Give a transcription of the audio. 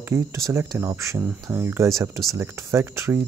To select an option, you guys have to select factory.